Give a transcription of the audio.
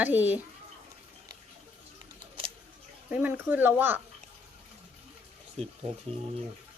นาที เฮ้ยมันขึ้นแล้วอะ 10 นาที